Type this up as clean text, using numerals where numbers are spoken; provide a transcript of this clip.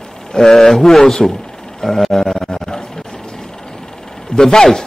Who also? The vice.